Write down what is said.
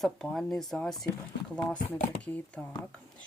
Запальний засіб, класний такий, так.